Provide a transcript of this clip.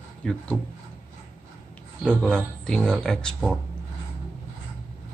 YouTube. Udah kelar, tinggal ekspor.